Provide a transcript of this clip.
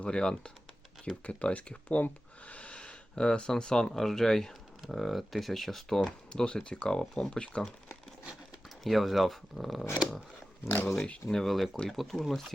Варіантів китайських помп Sunsun HJ 1100. Досить цікава помпочка. Я взяв невеликої потужності.